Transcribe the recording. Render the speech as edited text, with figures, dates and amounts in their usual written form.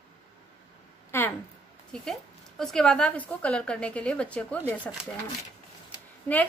M, ठीक है। उसके बाद आप इसको कलर करने के लिए बच्चे को दे सकते हैं। नेक्स्ट।